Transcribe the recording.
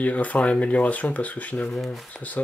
Enfin, amélioration, parce que finalement, c'est ça.